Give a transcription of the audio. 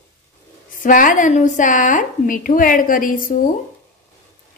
સ્વાદ અનુસાર મીઠું એડ કરીશું.